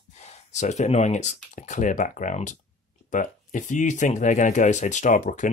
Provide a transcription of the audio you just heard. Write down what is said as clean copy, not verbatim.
So it's a bit annoying it's a clear background, but if you think they're going to go, say, to Saarbrücken,